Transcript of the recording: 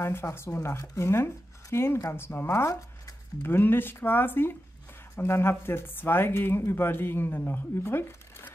Einfach so nach innen gehen, ganz normal, bündig quasi. Und dann habt ihr zwei gegenüberliegende noch übrig.